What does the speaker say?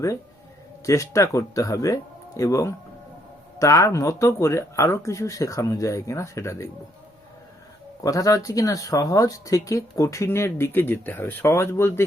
চেষ্টা করতে হবে এবং তার মতো করে আরও কিছু শেখানো যায় কিনা সেটা দেখব। কথাটা হচ্ছে কিনা, সহজ থেকে কঠিনের দিকে যেতে হবে। সহজ বলতে